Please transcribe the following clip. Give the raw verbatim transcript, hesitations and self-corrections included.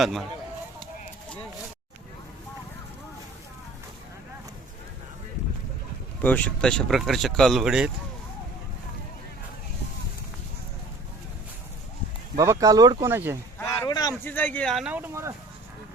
मला पाहू शकता, अशा प्रकारच्या कालवड आहेत. बाबा, कालवड कोणाची आहे? कारवड आमचीच आहे की, अनावट मला.